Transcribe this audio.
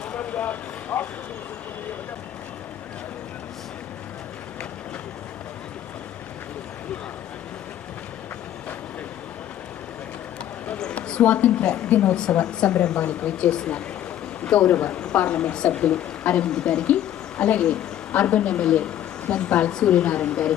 స్వాతంత్ర దినోత్సవ సంరంభానికి విచ్చేసిన గౌరవ పార్లమెంట్ సభ్యులు అరవింద్ గారికి, అలాగే అర్బన్ ఎమ్మెల్యే ధన్పాల్ సూర్యనారాయణ గారికి.